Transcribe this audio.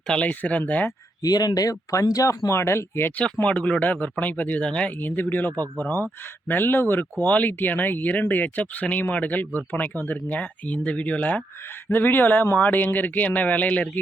தலை சிறந்த இரண்டு பஞ்சாப் மாடல் ஹெச்எஃப் மாடுகளோட விற்பனை பதிவு தாங்க இந்த வீடியோவில் பார்க்க போகிறோம். நல்ல ஒரு குவாலிட்டியான இரண்டு ஹெச்எஃப் சினை மாடுகள் விற்பனைக்கு வந்திருக்குங்க இந்த வீடியோவில். மாடு எங்கே இருக்குது, என்ன விலையில இருக்குது,